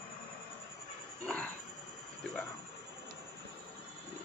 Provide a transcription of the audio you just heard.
Di ba?